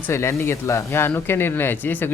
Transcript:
यांनी घेतला. या अनोख्या निर्णयाची.